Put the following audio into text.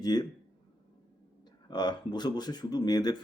যে বসে বসে শুধু মেয়েদের।